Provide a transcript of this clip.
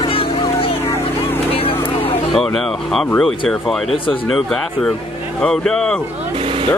Oh no, I'm really terrified. It says no bathroom. Oh no! They're